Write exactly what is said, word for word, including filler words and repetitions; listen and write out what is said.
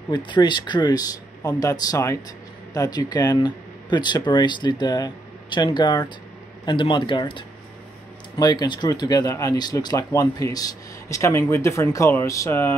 With three screws on that side that you can put separately the chainguard and the mudguard. But you can screw together and it looks like one piece. It's coming with different colors. Uh,